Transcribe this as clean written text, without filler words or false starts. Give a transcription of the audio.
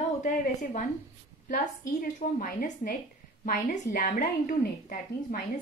होता है वैसे 1 plus e raise to minus net minus lambda into net, that means minus.